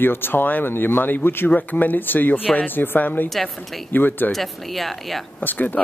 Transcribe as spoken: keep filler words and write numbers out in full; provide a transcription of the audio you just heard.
Your time and your money, would you recommend it to your Yeah, friends and your family? Definitely. You would do? Definitely, yeah, yeah. That's good.